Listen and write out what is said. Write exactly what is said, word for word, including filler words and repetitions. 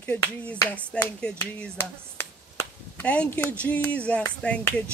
You, Jesus. Thank you, Jesus. Thank you, Jesus. Thank you,